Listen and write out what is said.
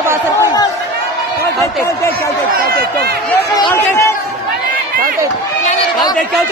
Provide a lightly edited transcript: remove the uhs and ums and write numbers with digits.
Buzzer ko eh. Counted, counted, counted, counted, counted. Counted. Counted. Counted, counted.